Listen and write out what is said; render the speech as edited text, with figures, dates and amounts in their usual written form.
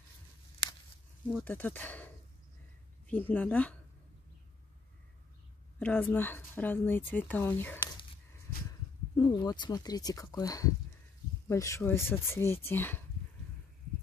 Вот этот видно, да? Разные цвета у них. Ну вот, смотрите, какое большое соцветие.